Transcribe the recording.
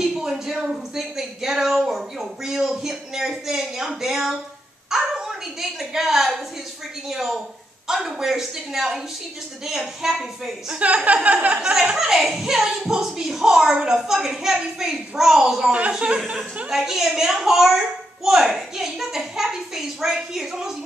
People in general who think they ghetto or, you know, real hip and everything, yeah, I'm down. I don't want to be dating a guy with his freaking, you know, underwear sticking out and you see just a damn happy face. It's like, how the hell you supposed to be hard with a fucking happy face drawers on and shit? Like, yeah, man, I'm hard. What? Yeah, you got the happy face right here. It's almost